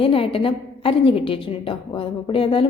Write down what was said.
ആയിട്ട് തന്നെ അരിഞ്ഞ് കിട്ടിയിട്ടുണ്ട് കേട്ടോ. ഗോതമ്പ് പൊടി ഏതായാലും.